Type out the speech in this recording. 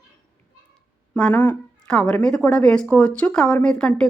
మనం కవర్ మీద కూడా వేసుకోవచ్చు. కవర్ మీద కంటే.